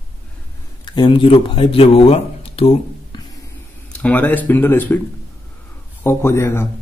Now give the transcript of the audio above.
M05 जब होगा तो हमारा spindle speed of हो जाएगा।